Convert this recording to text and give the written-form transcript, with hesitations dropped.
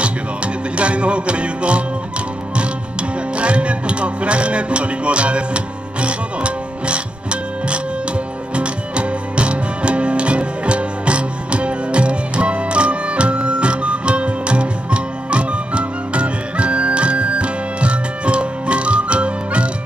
けど、左の方から言うと、クラリネットとクラリネットとリコーダーです。どうぞ。